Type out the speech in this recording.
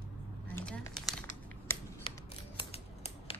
앉아.